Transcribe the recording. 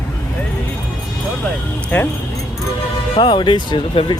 হ্যাঁ হ্যাঁ, ওইটাই ফেব্রিক।